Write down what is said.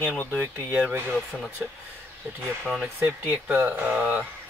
এর মধ্যে একটি এয়ারব্যাগের অপশন আছে। এটি আপনার অনেক সেফটি একটা।